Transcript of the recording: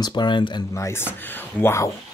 Transparent and nice. Wow.